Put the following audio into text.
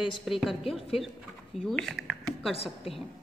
Spray करके और फिर यूज़ कर सकते हैं।